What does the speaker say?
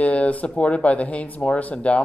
Is supported by the Haynes Morris Endowment.